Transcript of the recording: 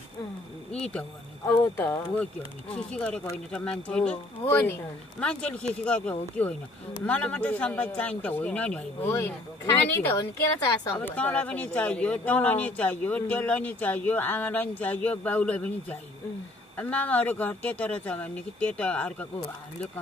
यी त हो नि। हो त। हो कि होइन? खिसी गरेको होइन त मान्छेले। हो नि। मान्छेले खिसी गरेको हो कि होइन? मलाई मात्रै सम्पत्ति चाहिन्छ होइन नि है। होइन, खाने त हो नि, केलाई चाहिन्छ? अब तँलाई पनि चाहियो, तँलाई नि चाहियो, त्यसलाई नि चाहियो, आमालाई नि चाहियो, बाउलाई पनि चाहियो। अब मामाहरू घर त्यता रहेछ भनेदेखि त्यो त अर्काको हामीले।